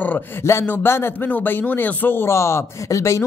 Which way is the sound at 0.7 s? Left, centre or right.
Left.